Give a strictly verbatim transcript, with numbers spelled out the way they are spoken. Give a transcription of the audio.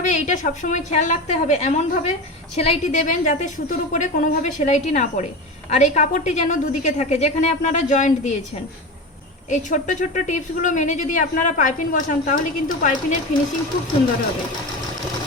এইটা সবসময় খেয়াল রাখতে হবে, এমনভাবে সেলাইটি দেবেন যাতে সুতোর উপরে কোনোভাবে সেলাইটি না পড়ে, আর এই কাপড়টি যেন দুদিকে থাকে যেখানে আপনারা জয়েন্ট দিয়েছেন। এই ছোট্ট ছোট্ট টিপসগুলো মেনে যদি আপনারা পাইপিং বসান তাহলে কিন্তু পাইপিংয়ের ফিনিশিং খুব সুন্দর হবে।